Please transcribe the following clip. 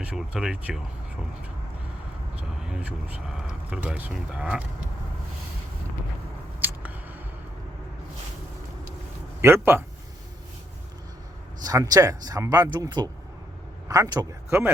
식으로 들어있죠. 자, 이런 식으로 싹 들어가 있습니다. 10번 산채 3반 중투 한쪽에 금액.